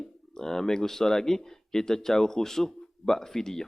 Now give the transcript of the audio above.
Ha, minggu so lagi kito caro khusus bab fidyah.